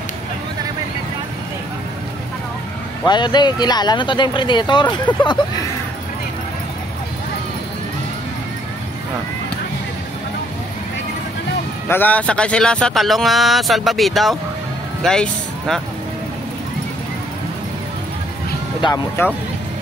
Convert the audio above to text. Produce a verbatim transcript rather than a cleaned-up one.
Wayo de, kilala na to din Predator. Ah. Nagasakay sila sa talong uh, salbabida oh. Guys, na. Damo chow.